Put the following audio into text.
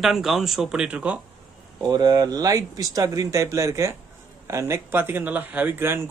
Gown show பண்ணிட்டு இருக்கோம். ஒரு லைட் பிஸ்டா கிரீன் டைப்ல இருக்கு. நெக் பார்த்தீங்கன்னா நல்லா ஹெவி கிராண்ட்.